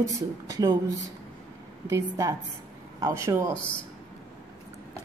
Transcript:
To close this dart. I'll show us.